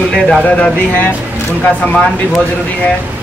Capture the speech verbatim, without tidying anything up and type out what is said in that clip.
दादा दादी हैं, उनका सम्मान भी बहुत ज़रूरी है।